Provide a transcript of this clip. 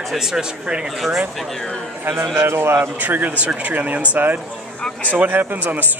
It starts creating a current, and then that'll trigger the circuitry on the inside. Okay. So what happens on the